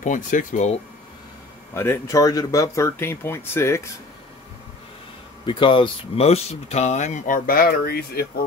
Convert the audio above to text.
0.6 volt. I didn't charge it above 13.6 because most of the time our batteries, if we're